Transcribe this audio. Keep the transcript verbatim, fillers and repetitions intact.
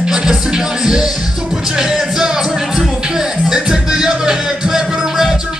Like a tsunami hit. So put your hands up. Turn it to a fist. And take the other hand, clamp it around your